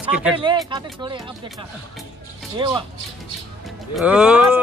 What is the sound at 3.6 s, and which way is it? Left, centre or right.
Speech, centre.